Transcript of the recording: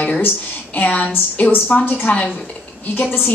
And it was fun to kind of, you get to see